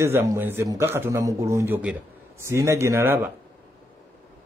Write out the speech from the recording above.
Zammwe nze muga Katonda mugulu njogera, sirina gye nalaba.